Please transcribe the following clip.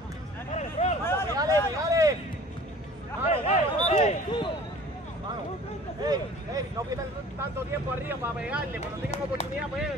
Pegale, pegale. Mano, mano, mano. Mano. Ey, ey, no pierdan tanto tiempo arriba para pegarle. Cuando tengan oportunidad, peguen.